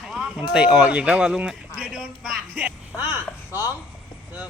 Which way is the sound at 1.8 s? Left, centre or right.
Centre.